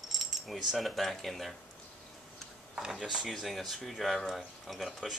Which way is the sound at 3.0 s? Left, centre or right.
Centre.